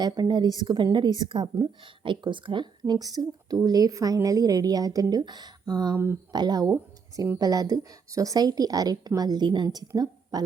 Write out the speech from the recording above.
ದಾಯೆ ಪಂಡ ರಿಸ್ಕ್ ಪಂಡ ರಿಸ್ಕ್ ಆಪುಂಡು, ಐಕೋಸ್ಕರ. ನೆಕ್ಸ್ಟ್ ತೂಲೆ, ಫೈನಲಿ ರೆಡಿ ಆತುಂಡು ಪಲಾವು. ಸಿಂಪಲ್ ಆದ್ ಸೊಸೈಟಿ ಅರಿಟ್ ಮಲ್ದಿನಂಚಿತ್ತಿನ.